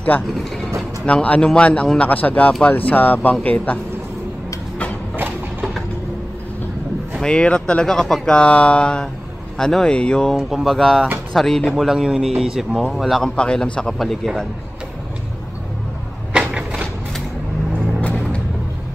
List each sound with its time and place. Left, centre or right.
1.0 s speech: centre
5.1 s a sound: right
7.2 s speech: centre
10.3 s speech: centre
11.7 s a man's voice: centre
13.4 s speech: centre
16.3 s a sound: centre
18.0 s music: centre